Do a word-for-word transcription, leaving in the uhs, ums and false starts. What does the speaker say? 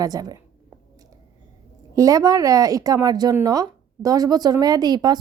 যাবে। লেবার ইকামার জন্য দশ বছর মেয়াদি।